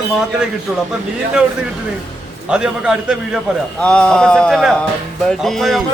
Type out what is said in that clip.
മാത്രമേ കിട്ടുള്ളൂ. അപ്പൊ മീനിനെ എവിടുന്ന് കിട്ടുന്നത്? അത് നമുക്ക് അടുത്ത വീഡിയോ പറയാം. അപ്പൊ സെറ്റല്ലേ? അപ്പൊ.